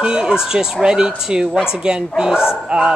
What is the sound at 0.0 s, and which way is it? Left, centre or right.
Speech, centre.